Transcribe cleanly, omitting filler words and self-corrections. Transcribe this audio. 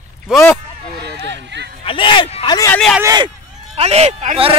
वो. आले आले आले आले आले. अरे.